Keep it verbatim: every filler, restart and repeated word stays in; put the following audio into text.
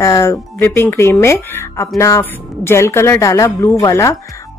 Whipping cream में अपना jail colour डाला, ब्लू वाला।